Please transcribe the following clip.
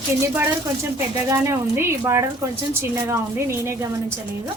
కింది బార్డర్ కొంచెం పెద్దగానే ఉంది, ఈ బార్డర్ కొంచెం చిన్నగా ఉంది, నేనే గమనించలేదు.